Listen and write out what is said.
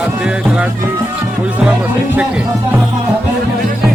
দিয়ে খেলাটি পরিচালনা করছে সে কে?